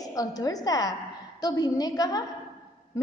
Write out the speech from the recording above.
Others are. तो भीम ने कहा,